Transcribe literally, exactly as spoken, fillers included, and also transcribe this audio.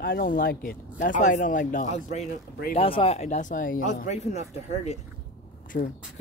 I don't like it. That's why I, I don't like dogs. I was brave, brave enough. That's why. That's why. You know. I was brave enough to hurt it. True.